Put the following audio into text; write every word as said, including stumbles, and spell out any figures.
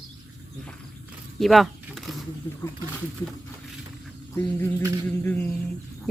กี่บ่ ดึงดึงดึงดึงดึง